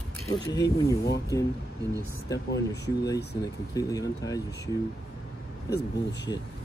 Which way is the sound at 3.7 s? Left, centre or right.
Centre.